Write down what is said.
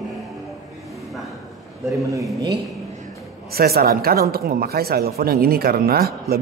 Nah, dari menu ini saya sarankan untuk memakai xylophone yang ini karena